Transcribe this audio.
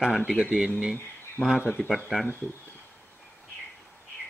ටික තියෙන්නේ මහා සතිපට්ඨාන සූත්‍රයේ.